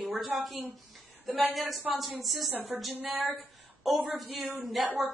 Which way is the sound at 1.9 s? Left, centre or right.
Centre.